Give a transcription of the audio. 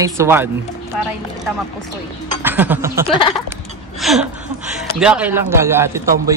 Nice one. Para hindi kita mapusoy. Hindi, okay lang gaga. Ate, tomboy.